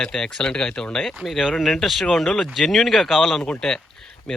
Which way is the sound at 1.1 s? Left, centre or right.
Centre.